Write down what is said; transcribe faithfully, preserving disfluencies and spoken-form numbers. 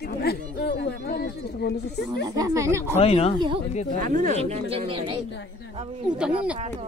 छैन।